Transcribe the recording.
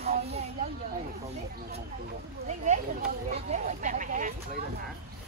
Lấy ghế.